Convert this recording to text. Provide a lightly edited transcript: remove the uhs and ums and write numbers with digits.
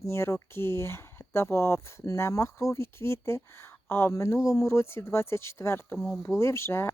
Роки давав не махрові квіти, а в минулому році, в 24-му, були вже